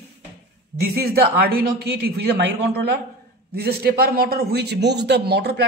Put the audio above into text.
This is the Arduino kit, which is a microcontroller. This is a stepper motor which moves the motor.